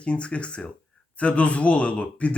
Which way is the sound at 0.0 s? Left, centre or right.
Left.